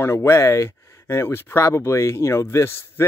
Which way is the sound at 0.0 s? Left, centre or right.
Left.